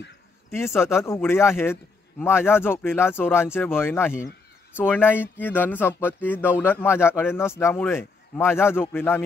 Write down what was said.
ती सतत उघडी आहेत. माझ्या झोपडीला चोरांचे भय नाही. चोरण्याइतकी धनसंपत्ती दौलत माझ्याकडे नसल्यामुळे माझ्या झोपडीला मी.